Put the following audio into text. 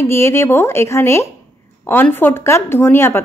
দিয়ে দেব এখানে 1/4 কাপ ধনিয়া পাতা।